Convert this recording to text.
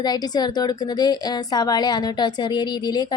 അതായിട്ട് ചേർത്ത് കൊടുക്കുന്നത് സവാളയാണ് കേട്ടോ. ചെറിയ രീതിയിൽ.